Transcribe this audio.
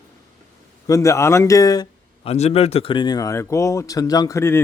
근데 안 한 게 안전벨트 클리닝 안 했고 천장 클리닝.